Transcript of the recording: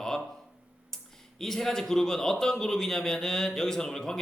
이 세 가지 그룹은 어떤 그룹이냐면은 여기서는 우리 관계.